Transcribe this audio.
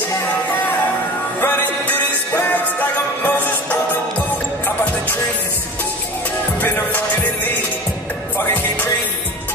Running through these waves like I'm Moses on the boat. Hop out the trees, whipping the fucking lead. Fucking keep breathing.